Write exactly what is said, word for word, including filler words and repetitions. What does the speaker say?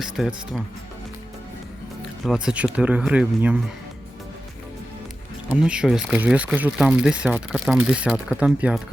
Мистецтво. двадцять чотири гривні. А ну що я скажу? Я скажу, там десятка, там десятка, там п'ятка.